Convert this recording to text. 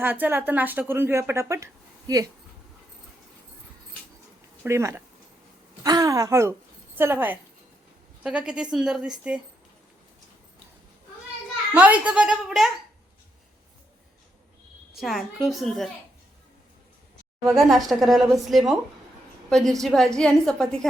हा, चल आता नाश्ता करून घेऊया पटापट. ये, उडी मारा. हा, हळू चला बाहेर. बघा किती सुंदर दिसते. माऊ, इथं बघा पपड्या. छान, खूप सुंदर. बघा, नाश्ता करायला बसले माऊ. पनीरची भाजी आणि चपाती.